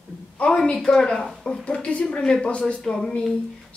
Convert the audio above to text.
Ay, mi cara. ¿Por qué siempre me pasa esto a mí?